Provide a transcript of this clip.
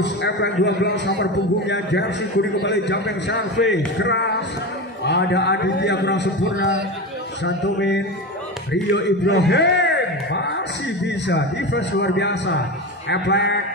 Eplek 12 nomor punggungnya jersey kuning kembali jumping service keras. Ada Aditya kurang sempurna. Santumin Rio Ibrahim masih bisa defense luar biasa. Eplek.